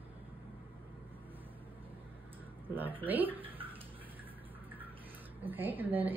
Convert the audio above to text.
Lovely. Okay, and then